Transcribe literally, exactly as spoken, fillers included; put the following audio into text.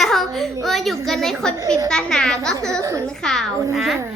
มาอยู่กันในคนปริศนาก็คือขุนเขานะ